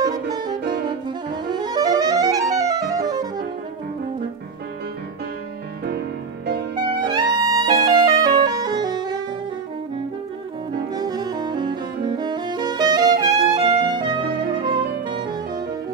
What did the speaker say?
(no speech)